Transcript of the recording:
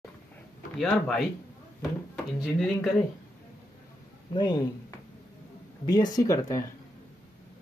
यार भाई, इंजीनियरिंग करें? नहीं, बीएससी करते हैं।